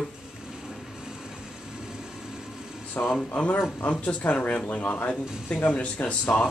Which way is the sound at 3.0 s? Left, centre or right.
Left.